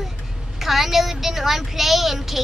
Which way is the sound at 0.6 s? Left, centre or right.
Centre.